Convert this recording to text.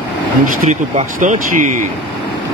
Um distrito bastante